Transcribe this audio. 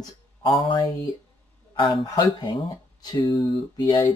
I am hoping to be able